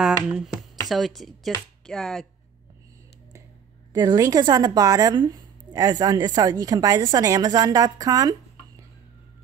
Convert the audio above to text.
So just the link is on the bottom, so you can buy this on Amazon.com.